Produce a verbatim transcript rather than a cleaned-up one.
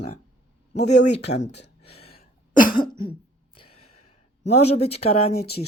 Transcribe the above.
Mówię weekend. Może być karanie ciszy.